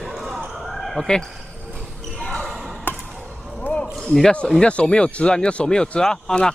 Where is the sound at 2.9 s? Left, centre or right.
Left.